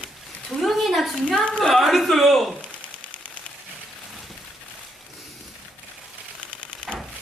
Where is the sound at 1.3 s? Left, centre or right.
Left.